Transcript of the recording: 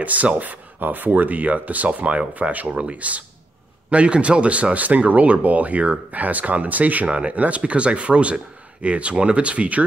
Itself for the self-myofascial release. Now you can tell this Stinger rollerball here has condensation on it, and that's because I froze it. It's one of its features.